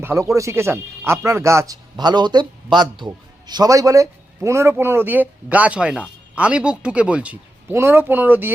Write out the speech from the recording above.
ভালো করে শিখেছেন, আপনার গাছ ভালো হতে বাধ্য। সবাই বলে 15-15 দিয়ে গাছ হয় না, আমি বুক ঠুকে বলছি 15-15 দিয়ে।